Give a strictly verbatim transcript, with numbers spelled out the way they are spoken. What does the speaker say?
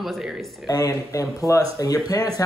Was Aries too. And and plus, and your parents have.